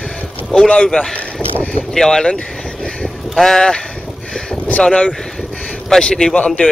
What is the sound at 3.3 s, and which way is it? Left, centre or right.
Speech, centre.